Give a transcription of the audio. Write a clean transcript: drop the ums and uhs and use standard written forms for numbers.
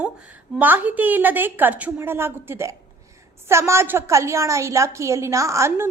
ಮಾಹಿತಿ ಇಲ್ಲದೆ ಖರ್ಚು ಮಾಡಲಾಗುತ್ತಿದೆ. ಸಮಾಜ ಕಲ್ಯಾಣ ಇಲಾಖೆಯಲ್ಲಿನ 11.